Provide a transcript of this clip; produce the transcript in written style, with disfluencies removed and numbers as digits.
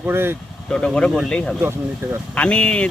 করে টোটো করে বললেই হবে। 10 মিনিটের রাস্তা। আমি।